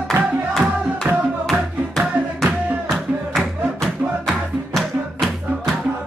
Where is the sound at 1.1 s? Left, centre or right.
Right.